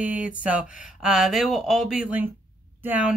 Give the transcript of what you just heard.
So they will all be linked down.